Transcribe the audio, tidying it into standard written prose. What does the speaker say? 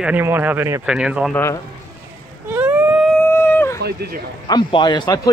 Anyone have any opinions on that? Play Digimon. I'm biased. I play.